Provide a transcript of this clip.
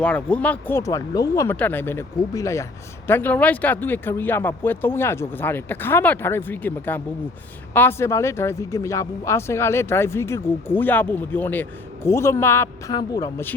သွားတာဂိုးသမားကော့တွာလုံးဝမတတ်နိုင်ဘဲနဲ့ဂိုးပေးလိုက်ရတယ်။ Declan Rice ကသူ့ရဲ့ career မှာပွဲ300ကျော်ကစားတယ်တခါမှ direct free kick မကန်ဘူး။ Arsenal မှာလည်း direct free kick မရဘူး။ Arsenal ကလည်း direct free kick ကိုဂိုးရဖို့မပြောနဲ့ဂိုးသမားဖမ်းဖို့တော့မရှိ။